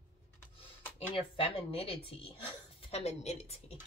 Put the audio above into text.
In your femininity. Femininity.